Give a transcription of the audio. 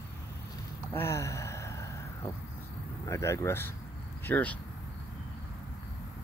Oh, I digress. Cheers.